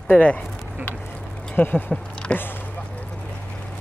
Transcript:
Đây này.